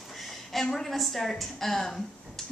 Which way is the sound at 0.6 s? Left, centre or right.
Centre.